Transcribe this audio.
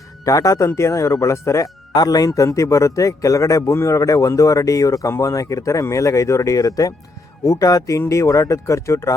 ಟಾಟಾ ತಂತಿಯನ್ನು ಇವರು ಬಳಸ್ತಾರೆ. 6 ಲೈನ್ ತಂತಿ ಬರುತ್ತೆ. ಕೆಳಗಡೆ ಭೂಮಿ ಒಳಗಡೆ 1.5 ಅಡಿ ಇವರು ಕಂಬವನ್ನು ಹಾಕಿರ್ತಾರೆ, ಮೇಲೆ 5.5 ಅಡಿ ಇರುತ್ತೆ. ಊಟ, ತಿಂಡಿ, ಓಡಾಟದ ಖರ್ಚು.